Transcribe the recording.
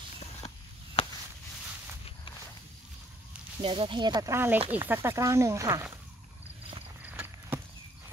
เดี๋ยวจะเทตะกร้าเล็กอีกสักตะกร้าหนึ่งค่ะ